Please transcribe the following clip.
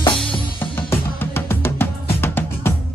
(no speech)